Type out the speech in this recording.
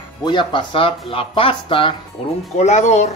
Voy a pasar la pasta por un colador.